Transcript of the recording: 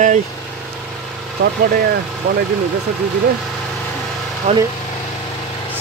चटपटे यहाँ बनाइदिनु हुँदैछ दिदीले। अनि।